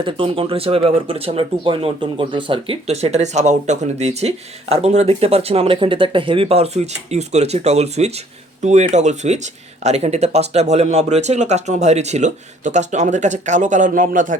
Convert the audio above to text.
Tone control হিসাবে ব্যবহার করেছি আমরা 2.1 tone control circuit, তো সেটারই সাব আউটটা ওখানে দিয়েছি। আর বন্ধুরা দেখতে পাচ্ছেন আমরা এখানটাতে একটা হেভি পাওয়ার সুইচ ইউজ করেছি, toggle switch, 2-way toggle switch. আর এখানটাতে 5টা ভলিউম নব রয়েছে, এগুলো কাস্টমার বাইরে ছিল। তো কাস্টমার আমাদের কাছে কালো কালার নব না থাকা।